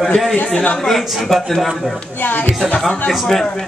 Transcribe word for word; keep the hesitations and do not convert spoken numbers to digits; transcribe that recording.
Get it, you know, age but the number. Yeah, It is an accomplishment.